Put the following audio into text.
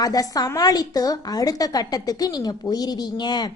அதை சமாளித்து அடுத்த கட்டத்துக்கு நீங்க போயிருவீங்க.